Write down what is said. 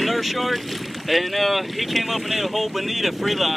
Nurse shark, and he came up and ate a whole bonita free line.